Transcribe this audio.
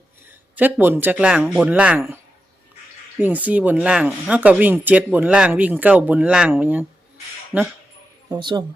จักบนจักล่างบนล่าง วิ่ง4บนล่างเฮาก็วิ่ง7บนล่าง วิ่ง9บนล่างว่าหยัง เนาะ ท่านผู้ชม